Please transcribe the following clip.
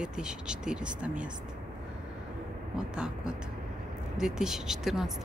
2400 мест. Вот так вот. В 2014